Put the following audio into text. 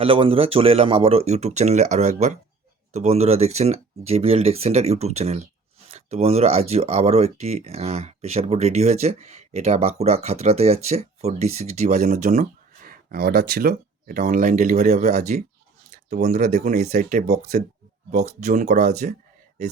Hello বন্ধুরা, চলে এলাম আবারও ইউটিউব চ্যানেলে আরও একবার। তো বন্ধুরা দেখছেন JBL deck centre YouTube channel. তো বন্ধুরা, আজ আবারও একটি pressure board ready হয়েছে। এটা বাঁকুড়া খাতড়াতে যাচ্ছে 4D 6D বাজানোর জন্য অর্ডার ছিল। এটা অনলাইন ডেলিভারি হবে আজই। তো বন্ধুরা দেখুন, এই সাইডটায় বক্স জোন করা আছে। এই।